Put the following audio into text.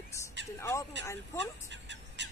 Den Augen einen Punkt.